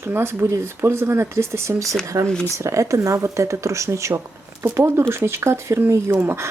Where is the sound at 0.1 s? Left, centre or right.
Right.